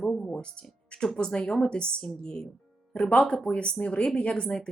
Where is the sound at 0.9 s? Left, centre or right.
Left.